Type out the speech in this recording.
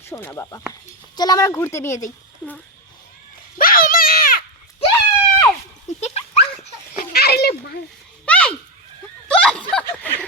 শোনা বাবা, চলো আমরা ঘুরতে নিয়ে যাই। বাবা। আরে এই।